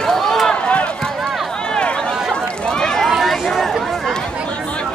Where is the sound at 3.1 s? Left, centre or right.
Centre.